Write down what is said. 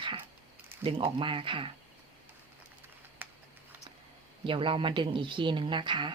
ค่ะ ดึงออกมาค่ะ เดี๋ยวเรามาดึงอีกทีนึงนะคะ